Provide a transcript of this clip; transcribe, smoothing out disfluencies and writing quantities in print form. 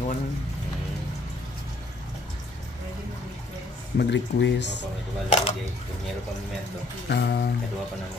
Mag-request. Opo, may kabalo di primero pa momento. Ah. Kadua pa na mo.